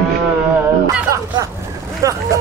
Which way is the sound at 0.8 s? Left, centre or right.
Right.